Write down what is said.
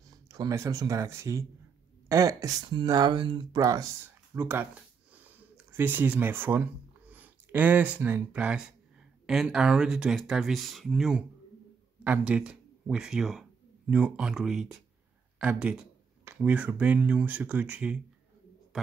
For my Samsung Galaxy S9 Plus. Look at this is my phone S9 Plus, and I'm ready to install this new update with you, new Android update with a brand new security.